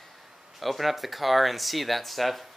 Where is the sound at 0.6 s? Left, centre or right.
Centre.